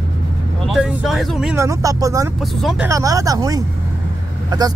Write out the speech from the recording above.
Então, resumindo, nós não tá, nós não, se os homens pegar nós, vai dar ruim. Até.